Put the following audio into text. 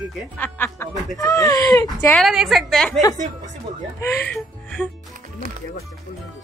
ठीक है, तो आप लोग देख सकते हैं, चेहरा देख सकते हैं। मैं ऐसे बोल दिया।